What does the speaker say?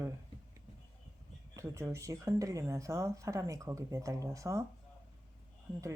두 줄씩 흔들리면서 사람이 거기 매달려서.